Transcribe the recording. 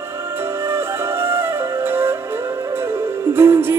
गूंज।